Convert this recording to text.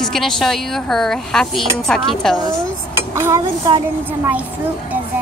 She's going to show you her half-eaten taquitos. I haven't gotten to my fruit dessert.